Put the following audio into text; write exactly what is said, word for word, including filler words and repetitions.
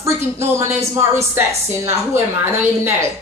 Freaking know my name's Maurice Stetson. Like, who am I? I don't even know.